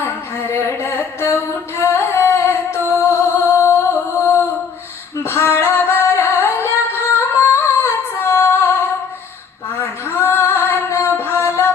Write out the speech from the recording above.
रडत उठतो, भाळावरल्या घामाचा पान्हान भाला.